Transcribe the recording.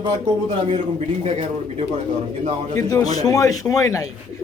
কবুতর আমি এরকম বিডিং দেখে আর ভিডিও করে পারবো, কিন্তু আমার কাছে কিন্তু সময় নাই।